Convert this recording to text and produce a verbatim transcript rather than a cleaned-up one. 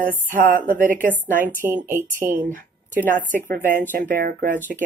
Uh, Leviticus nineteen eighteen. Do not seek revenge and bear a grudge against.